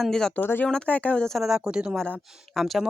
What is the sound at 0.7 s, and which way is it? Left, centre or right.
Speech, centre.